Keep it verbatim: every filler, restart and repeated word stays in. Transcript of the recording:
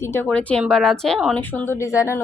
তিনটা করে চেম্বার আছে, অনেক সুন্দর ডিজাইনের।